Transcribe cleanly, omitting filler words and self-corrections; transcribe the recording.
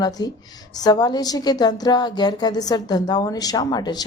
નથી. સવાલ એ છે કે તંત્ર આ ગેરકાયદેસર ધંધાઓને શા માટે